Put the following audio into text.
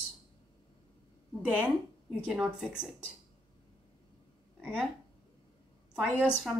Then you cannot fix it. Okay? 5 years from